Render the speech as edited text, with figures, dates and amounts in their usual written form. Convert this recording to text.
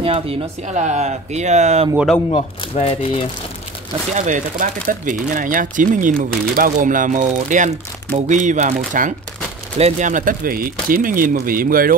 Theo thì nó sẽ là cái mùa đông rồi, về thì nó sẽ về cho các bác cái tất vỉ như này nhá, 90.000 một vỉ, bao gồm là màu đen, màu ghi và màu trắng. Lên cho em là tất vỉ 90.000 một vỉ, 10 đôi.